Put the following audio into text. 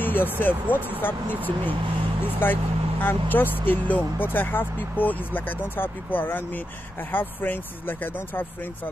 Yourself, what is happening to me? It's like I'm just alone, but I have people. It's like I don't have people around me. I have friends. It's like I don't have friends.